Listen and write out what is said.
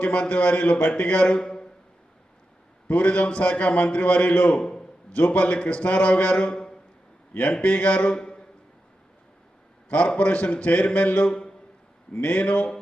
ముఖ్యమంత్రి వర్యులు భట్టి గారు, టూరిజం శాఖ మంత్రివర్యులు జూపల్లి కృష్ణారావు గారు, ఎంపీ గారు, కార్పొరేషన్ చైర్మన్లు, నేను.